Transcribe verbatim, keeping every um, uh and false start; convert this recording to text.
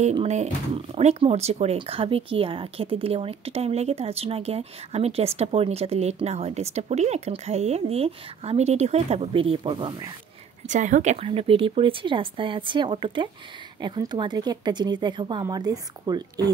মানে অনেক মর্জি করে খাবে কি আর খেতে দিলে অনেকটা টাইম লাগে, তার জন্য আগে আমি ড্রেসটা পরে নিই যাতে লেট না হয়। ড্রেসটা পরিয়ে এখন খাইয়ে দিয়ে আমি রেডি হয়ে তারপর বেরিয়ে পড়বো আমরা। যাই হোক, এখন আমরা বেরিয়ে পড়েছি, রাস্তায় আছে অটোতে। এখন তোমাদেরকে একটা জিনিস দেখাবো, আমাদের স্কুল। এই।